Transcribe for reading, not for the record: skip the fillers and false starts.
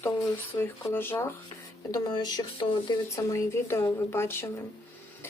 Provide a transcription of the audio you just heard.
В своїх колажах. Я думаю, що хто дивиться мої відео, ви бачили.